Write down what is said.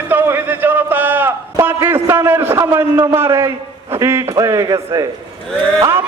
তৌহিদি জনতা, পাকিস্তানের সামান্য মারেই হিট হয়ে গেছে।